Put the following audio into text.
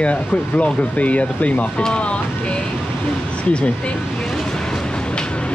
A quick vlog of the flea market. Oh, okay. Excuse me. Thank you.